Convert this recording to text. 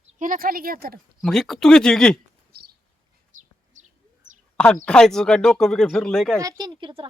हिला खाली घ्या तर. मग हे तू घेते की. हा, काय चुका, डोकं बिकं फिरलंय काय? काय 3 किलो तर.